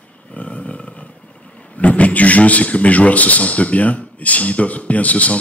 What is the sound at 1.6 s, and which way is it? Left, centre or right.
A man's voice, left.